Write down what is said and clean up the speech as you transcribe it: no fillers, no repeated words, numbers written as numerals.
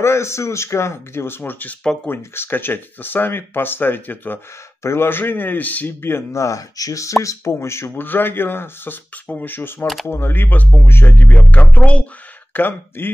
Вторая ссылочка, где вы сможете спокойненько скачать это сами, поставить это приложение себе на часы с помощью Буджагера, с помощью смартфона, либо с помощью ADB App Control и